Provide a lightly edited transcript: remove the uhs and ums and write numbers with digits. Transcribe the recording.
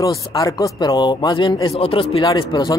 Otros arcos, pero más bien es otros pilares, pero son